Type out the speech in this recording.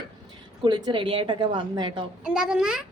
കുളിച്ച് റെഡിയായിട്ടൊക്കെ വന്നേട്ടോ. എന്താ?